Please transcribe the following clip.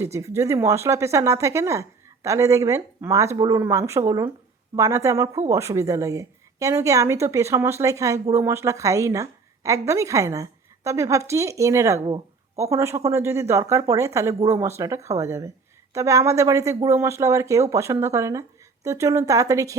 যদি মশলা পেশা না থাকে না, তাহলে দেখবেন মাছ বলুন মাংস বলুন বানাতে আমার খুব অসুবিধা লাগে। কেন কি আমি তো পেশা মশলাই খাই, গুঁড়ো মশলা খাইই না, একদমই খাই না। তবে ভাবছি এনে রাখবো, কখনো সখনো যদি দরকার পড়ে তাহলে গুঁড়ো মশলাটা খাওয়া যাবে। তবে আমাদের বাড়িতে গুঁড়ো মশলা আবার কেউ পছন্দ করে না। তো চলুন তাড়াতাড়ি।